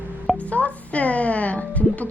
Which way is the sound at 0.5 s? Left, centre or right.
Left.